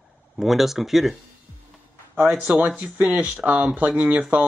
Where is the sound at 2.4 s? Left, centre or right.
Right.